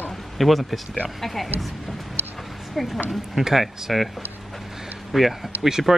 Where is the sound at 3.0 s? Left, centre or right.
Centre.